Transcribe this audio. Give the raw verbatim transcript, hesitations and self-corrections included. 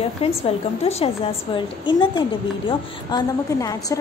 Friends, welcome to Shaza's World. ഇന്നത്തെ എന്റെ video നമുക്ക് നാച്ചുറൽ.